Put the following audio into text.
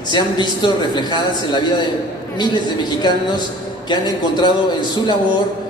Se han visto reflejadas en la vida de miles de mexicanos que han encontrado en su labor